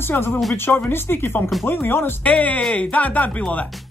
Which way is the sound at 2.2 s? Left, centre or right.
Left.